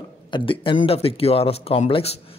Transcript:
at the end of the QRS complex.